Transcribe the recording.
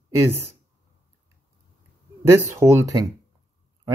is this whole thing, right?